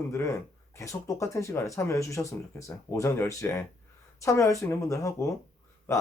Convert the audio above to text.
분들은 계속 똑같은 시간에 참여해 주셨으면 좋겠어요. 오전 10시에 참여할 수 있는 분들 하고,